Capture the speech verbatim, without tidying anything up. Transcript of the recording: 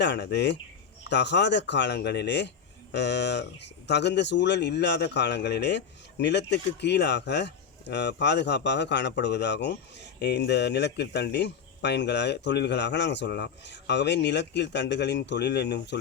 ஆனது தகாத காலங்களிலே, அஹ், தகுந்த சூழல் இல்லாத காலங்களிலே நிலத்துக்கு கீழாக அஹ், பாதுகாப்பாக காணப்படுவதாகவும் இந்த நிலக்கீழ் தண்டின் பயன்களாக, தொழில்களாக நாங்கள் சொல்லலாம். ஆகவே நிலக்கீழ் தண்டுகளின் தொழில் என்னும் சொல்.